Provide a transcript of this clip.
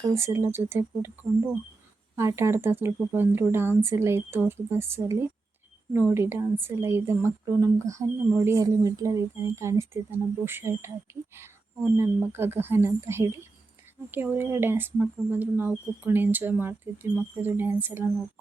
Uncles ಎಲ್ಲ ಜೊತೆ ಕೂತ್ಕೊಂಡು ಆಟ ಆಡ್ತಾ ಸ್ವಲ್ಪ ಬಂದರು. ಡಾನ್ಸ್ ಎಲ್ಲ ಇತ್ತು ಅವ್ರದ್ದು ಬಸ್ಸಲ್ಲಿ. ನೋಡಿ, ಡಾನ್ಸ್ ಎಲ್ಲ ಇದೆ. ಮಕ್ಕಳು, ನಮ್ಮ ಗಹನ್ ನೋಡಿ, ಅಲ್ಲಿ ಮಿಡ್ಲಲ್ಲಿ ಇದ್ದಾನೆ, ಕಾಣಿಸ್ತಿದ್ದಾನೆ ಬ್ಲೂ ಶರ್ಟ್ ಹಾಕಿ. ಅವ್ನು ನನ್ನ ಮಗ ಗಹನ್ ಅಂತ ಹೇಳಿ. ಹಾಗೆ ಅವರೆಲ್ಲ ಡ್ಯಾನ್ಸ್ ಮಾಡ್ಕೊಂಡು ಬಂದರು. ನಾವು ಕೂತ್ಕೊಂಡು ಎಂಜಾಯ್ ಮಾಡ್ತಿದ್ವಿ ಮಕ್ಕಳದ್ದು ಡ್ಯಾನ್ಸ್ ಎಲ್ಲ ನೋಡ್ಕೊಂಡು.